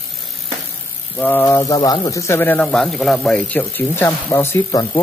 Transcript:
Và giá bán của chiếc xe bên em đang bán chỉ có là 7.900.000, bao ship toàn quốc.